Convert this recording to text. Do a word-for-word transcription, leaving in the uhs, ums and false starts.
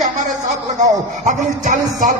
हमारे साथ लगाओ, अगली चालीस साल।